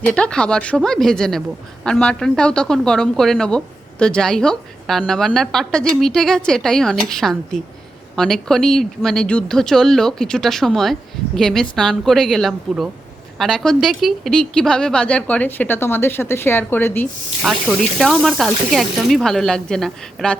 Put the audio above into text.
যেটা খাবার সময় ভেজে নেব, আর মাটনটাও তখন গরম করে নেব। তো যাই হোক, রান্নাবান্নার পাটটা যে মিটে গেছে এটাই অনেক শান্তি। অনেকক্ষণই মানে যুদ্ধ চললো কিছুটা সময়, ঘেমে স্নান করে গেলাম পুরো। আর এখন দেখি রিক কীভাবে বাজার করে সেটা তোমাদের সাথে শেয়ার করে দিই। আর শরীরটাও আমার কাল থেকে একদমই ভালো লাগছে না। রাত।